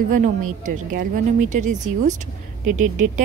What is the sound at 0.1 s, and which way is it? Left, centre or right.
A woman's voice, right.